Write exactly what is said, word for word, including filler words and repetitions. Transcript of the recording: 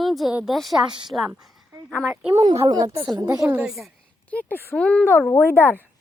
যে দেশে আসলাম, আমার এমন ভালো লাগছে না। দেখেন guys, কি একটা সুন্দর ওয়েদার।